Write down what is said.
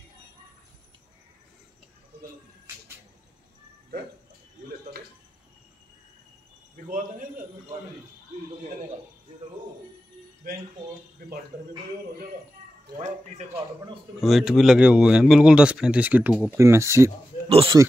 Wait भी लगे हुए हैं बिल्कुल। 1035 की टू कॉपी मैसी 200।